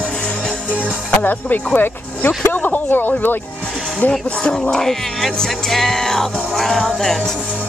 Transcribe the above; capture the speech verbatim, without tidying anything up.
And that's gonna be quick. You'll kill the whole world. You'll be like, Nip is still alive. Dance until the world ends.